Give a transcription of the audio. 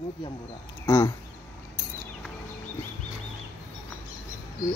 150 ரூபா. ஆ.